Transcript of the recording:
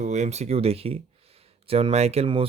MCQ দেখি, যেমন Michael.